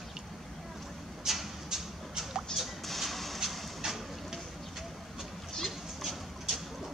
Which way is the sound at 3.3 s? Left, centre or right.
Centre.